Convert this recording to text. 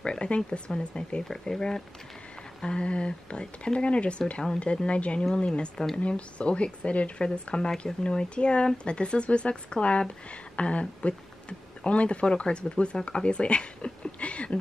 I think this one is my favorite. But Pentagon are just so talented, and I genuinely miss them, and I'm so excited for this comeback. You have no idea. But this is Wooseok's collab with only the photo cards with Wooseok, obviously.